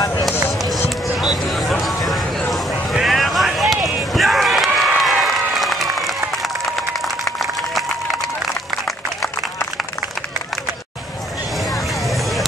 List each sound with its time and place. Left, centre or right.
0.3 s music: left
0.8 s a sound: centre
4.1 s run: centre
4.7 s applause: centre
11.7 s music: centre